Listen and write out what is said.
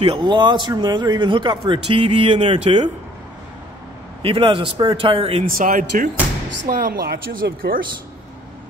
You got lots of room there. Even hook up for a TV in there too. Even has a spare tire inside too. Slam latches, of course.